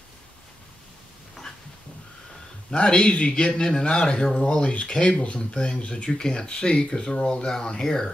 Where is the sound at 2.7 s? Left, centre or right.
Left.